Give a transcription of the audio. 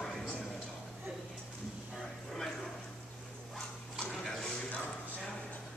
And then we talk. All right, what am I drawing? Guys, what are we drawing?